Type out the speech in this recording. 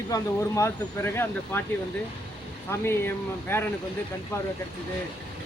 இப்போ அந்த ஒரு மாதத்துக்கு பிறகு அந்த பாட்டி வந்து, சாமி என் பேரனுக்கு வந்து கண் பார்வை கிடச்சிது.